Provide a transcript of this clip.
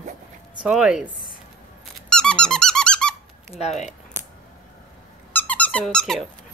Toys. And love it. So cute.